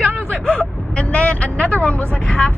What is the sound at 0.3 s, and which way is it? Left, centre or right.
Vehicle, left.